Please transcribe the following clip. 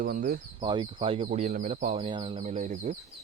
வந்து பாவிக்கக்கூடிய நிலைமையில், பாவனையான நிலைமையில் இருக்குது.